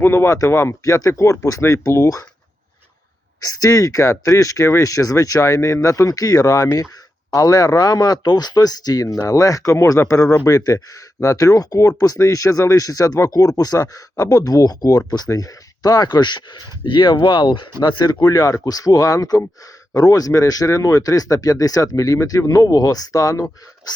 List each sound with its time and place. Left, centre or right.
0.0 s speech: left
0.3 s speech: left
3.4 s speech: left
17.2 s speech: left